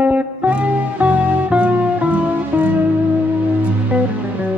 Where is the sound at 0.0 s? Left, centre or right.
Right.